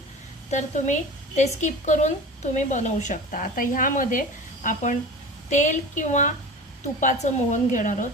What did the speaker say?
तर तुम्ही ते स्किप करून तुम्ही बनवू शकता. आता ह्यामध्ये आपण तेल किंवा तुपाचं मोहन घेणार आहोत.